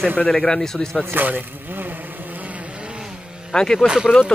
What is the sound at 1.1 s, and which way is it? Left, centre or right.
Speech, right.